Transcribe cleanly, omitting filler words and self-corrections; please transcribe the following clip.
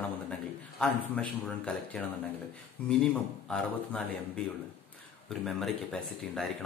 ചെയ്യണമെന്നുണ്ടെങ്കിൽ, ആ ഇൻഫർമേഷൻ മുഴുവൻ കളക്ട് ചെയ്യണമെന്നുണ്ടെങ്കിൽ മിനിമം 64 MB ഉള്ള ഒരു മെമ്മറി കപ്പാസിറ്റി ഉണ്ടായിരിക്കണം.